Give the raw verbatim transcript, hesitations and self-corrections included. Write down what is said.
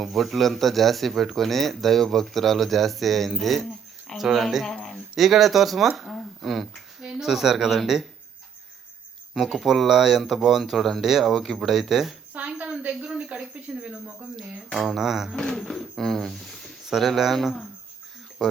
బొట్లు అంతా జాస్తి పెట్టుకొని దైవ భక్తురాలు జాస్తి అయింది చూడండి. ఈ కడే తోర్సమా. చూసారు కదండి, ముక్కు పుల్ల ఎంత బాగుంది చూడండి అవకి ఇప్పుడైతే. సాయంకాలం దగ్గరుండి కడిగిపించింది విను ముఖంని. అవునా? సరేలేను.